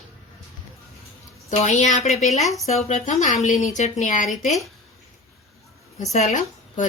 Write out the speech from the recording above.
તો અહીંયા આપણે પહેલાં સૌપ્રથમ આમલીની ચટણી આ રીતે મસાલો.